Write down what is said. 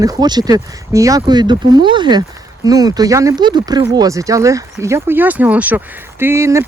Не хочете ніякої допомоги, ну то я не буду привозити. Але я пояснювала, що ти не